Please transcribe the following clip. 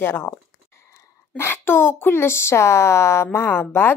ديرهم. نحطو كلش مع بعض.